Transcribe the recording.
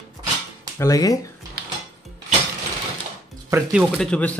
అలాగే ప్రతి ఒక్కటి చూపిస్తాను.